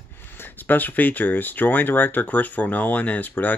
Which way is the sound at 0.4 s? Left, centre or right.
Left.